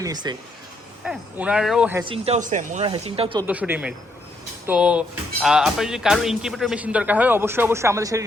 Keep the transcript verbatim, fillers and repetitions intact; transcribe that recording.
নিছে। হ্যাঁ, ওনারও হ্যাচিংটাও সেম, ওনার হ্যাচিংটাও চোদ্দোশো ডিমের। তো আপনার যদি কারো ইনকিউবেটর মেশিন দরকার হয়, অবশ্যই অবশ্যই আমাদের সাথে।